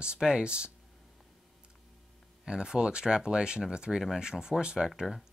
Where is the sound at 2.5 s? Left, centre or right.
Right.